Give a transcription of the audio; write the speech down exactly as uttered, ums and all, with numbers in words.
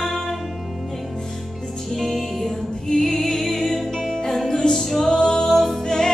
That he appeared and the shore.